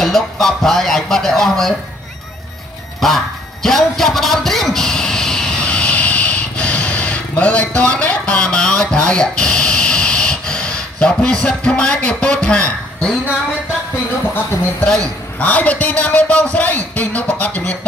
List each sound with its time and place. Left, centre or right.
0.0 s speech: centre
3.0 s speech: centre
3.6 s a sound: centre
15.3 s a man's voice: left